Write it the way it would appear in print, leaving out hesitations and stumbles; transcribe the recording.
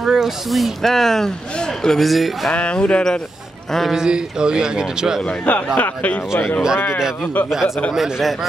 Real sweet. Damn. Let me see. Damn, who that other? Let me see. Oh, you gotta get the truck. Like that. You gotta get that view. You gotta zoom into that.